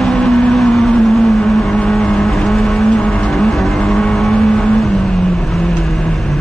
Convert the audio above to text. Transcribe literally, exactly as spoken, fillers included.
(no speech)